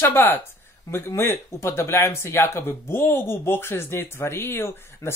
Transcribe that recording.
Шаббат. Мы уподобляемся якобы Богу, Бог 6 дней творил, на